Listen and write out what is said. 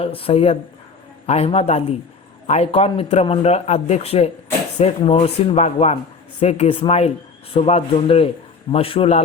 Syed Ahmad Ali, icon मित्रमंडळ अध्यक्ष शेख मोहसिन बागवान, शेख इस्माईल, सुभाष जोंधळे, मशूलाल.